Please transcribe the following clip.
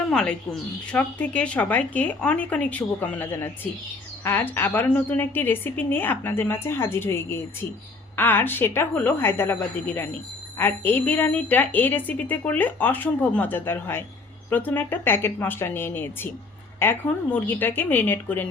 আসসালামু আলাইকুম। সব থেকে সবাইকে অনেক অনেক শুভকামনা জানাচ্ছি। আজ আবারও নতুন একটি রেসিপি নিয়ে আপনাদের মাঝে হাজির হয়ে গিয়েছি, আর সেটা হলো হায়দ্রাবাদি বিরিয়ানি। আর এই বিরিয়ানিটা এই রেসিপিতে করলে অসম্ভব মজাদার হয়। প্রথমে একটা প্যাকেট মশলা নিয়ে নিয়েছি। এখন মুরগিটাকে মেরিনেট করে।